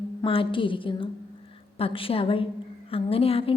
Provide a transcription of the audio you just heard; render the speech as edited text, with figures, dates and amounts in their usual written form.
മാറ്റിയിരിക്കുന്നു. പക്ഷെ അവൾ അങ്ങനെ ആവേണ്ട.